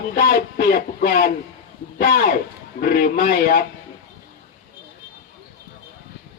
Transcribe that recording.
ได้เปรียบก่อนได้หรือไม่ครับ